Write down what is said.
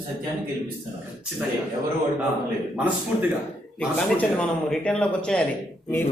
సత్యాన్ని గెలిపిస్తున్నారు. ఖచ్చితంగా. ఎవరు ఓడిపోవడం లేదు. మనస్ఫూర్తిగా. కానిచ్చండి, మనం రిటర్న్లోకి వచ్చేయాలి మీరు.